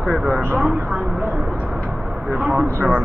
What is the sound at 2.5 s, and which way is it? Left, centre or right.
Speech, centre.